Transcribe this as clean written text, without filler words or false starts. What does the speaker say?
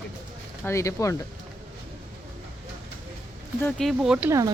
അത് ഇരിപ്പുണ്ട്. ഇതൊക്കെ ഈ ബോട്ടിലാണോ?